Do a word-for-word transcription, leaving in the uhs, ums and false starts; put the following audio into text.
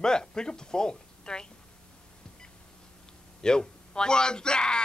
Matt, pick up the phone. Three. Yo. One. What's that?